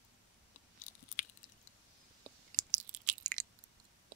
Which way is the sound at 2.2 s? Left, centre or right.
Right.